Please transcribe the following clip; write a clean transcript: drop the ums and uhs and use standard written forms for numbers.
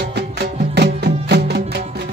(no speech)